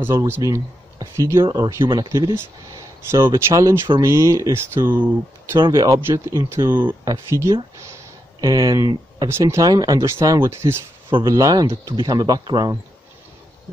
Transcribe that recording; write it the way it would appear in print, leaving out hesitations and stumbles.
Has always been a figure or human activities. So the challenge for me is to turn the object into a figure and at the same time understand what it is for the land to become a background.